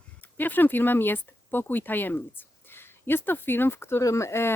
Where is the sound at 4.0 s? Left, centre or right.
Left.